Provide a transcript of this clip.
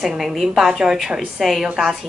乘0.8再除4個價錢。